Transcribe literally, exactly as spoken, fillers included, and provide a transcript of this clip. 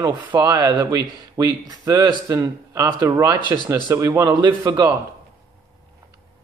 Fire, that we, we thirst and after righteousness, that we want to live for God.